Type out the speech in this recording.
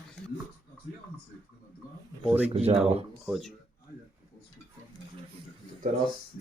Oryginał. Działa. Chodzi. To teraz.